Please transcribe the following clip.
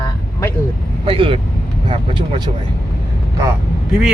ไม่อืด ไม่อืดนะครับกระชุ่มกระชวย ก็พี่ๆ